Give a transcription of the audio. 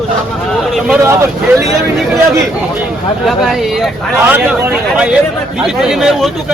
તમારો આ થેલી એવી નીકળી આગી. બીજી થેલીમાં એવું હતું.